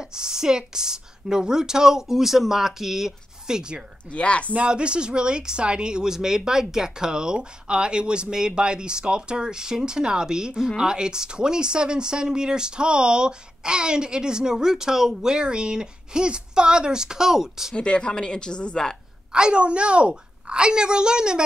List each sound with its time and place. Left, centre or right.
0.0 s a woman's voice: centre
4.1 s speech: left
4.6 s a woman's voice: right; by 17.7 s centre
17.7 s speech: left
19.3 s speech: right